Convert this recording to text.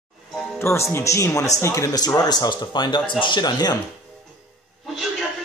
Doris and Eugene want to sneak into Mr. Rutter's house to find out some shit on him.